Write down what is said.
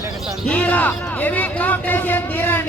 ధీరా, heavy competition ధీరా అండి.